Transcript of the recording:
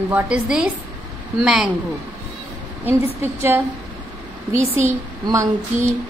What is this? Mango. In this picture, we see monkey.